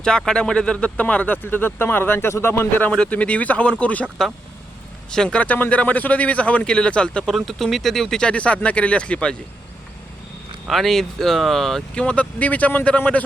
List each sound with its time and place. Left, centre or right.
0.3 s speech: centre; by 2.9 s left
2.9 s speech: centre
5.1 s speech: centre
5.4 s speech: left
7.3 s speech: centre
8.3 s speech: centre
10.7 s speech: centre
12.0 s speech: centre